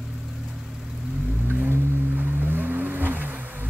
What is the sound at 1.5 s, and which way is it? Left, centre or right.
Vehicle, right.